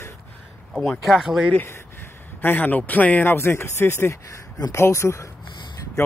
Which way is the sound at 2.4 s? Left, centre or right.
Left.